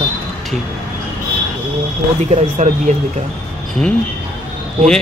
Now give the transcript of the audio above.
ठीक। वो दिख रहा है सर, BS दिख रहा है। ये।